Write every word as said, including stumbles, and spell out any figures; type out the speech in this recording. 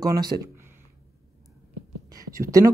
Conocer. Si usted no